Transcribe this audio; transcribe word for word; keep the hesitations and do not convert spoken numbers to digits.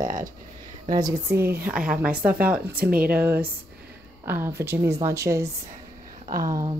Bad. And as you can see, I have my stuff out, tomatoes uh, for Jimmy's lunches. Um,